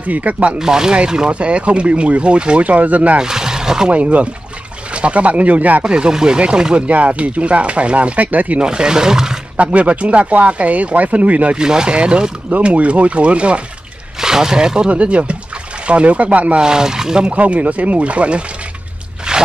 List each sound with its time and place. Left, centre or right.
0.0 s speech: right
0.6 s speech: centre
1.3 s speech: right
3.2 s a sound: centre
3.9 s speech: right
5.9 s speech: right
8.5 s speech: right
9.6 s speech: right
11.5 s speech: centre
14.2 s speech: centre
14.9 s speech: right
16.5 s speech: centre
17.3 s speech: right
19.3 s a sound: centre